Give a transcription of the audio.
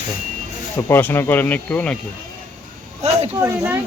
তো পড়াশোনা করেন একটু নাকি? করি নাই।